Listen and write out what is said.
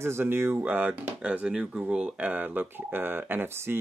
This is a new Google NFC.